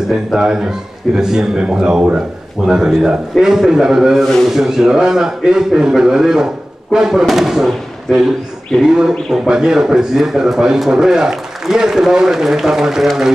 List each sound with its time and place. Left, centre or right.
0.1 s a man's voice: centre